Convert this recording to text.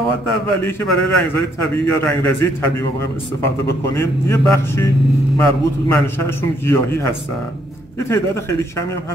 مواد اولیه که برای رنگ‌زایی طبیعی یا رنگرزی طبیعی ما بخوایم استفاده بکنیم، یه بخشی مربوط منشأشون گیاهی هستن، یه تعداد خیلی کمی هم.